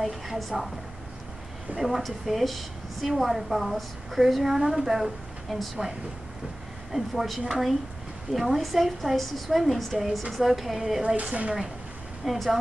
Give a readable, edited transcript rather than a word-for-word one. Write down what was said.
Lake has to offer. They want to fish, see waterfalls, cruise around on a boat, and swim. Unfortunately, the only safe place to swim these days is located at Lake Samaria, and it's